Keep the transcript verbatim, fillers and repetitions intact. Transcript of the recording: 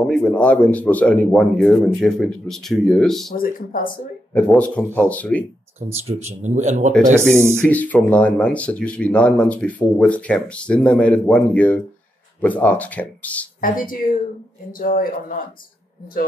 Army. When I went, it was only one year. When Jeff went, it was two years. Was it compulsory? It was compulsory. Conscription. And, and what base... It had been increased from nine months. It used to be nine months before with camps. Then they made it one year without camps. How did you enjoy or not enjoy?